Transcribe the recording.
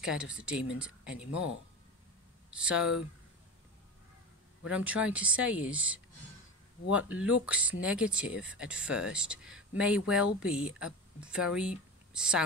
Scared of the demons anymore. So, what I'm trying to say is, what looks negative at first may well be a very sound.